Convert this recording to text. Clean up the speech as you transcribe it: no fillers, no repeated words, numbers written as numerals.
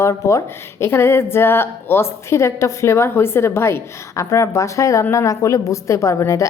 পর এখানে যা অস্থির একটা ফ্লেভার হয়েছে রে ভাই, আপনারা বাসায় রান্না না করলে বুঝতেই পারবেন এটা।